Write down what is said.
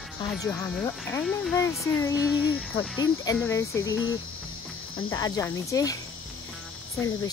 आज हाम्रो anniversary, 13th anniversary. अन्त आज हामी चाहिँ सेलिब्रेसन।